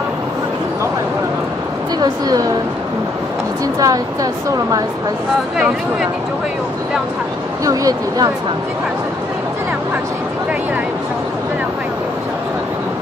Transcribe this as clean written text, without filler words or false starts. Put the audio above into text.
这个是已经在售了吗？还是？对，6月底就会有量产。 6月底量产。这两款是已经在一兰有销售，这两款已经有销售。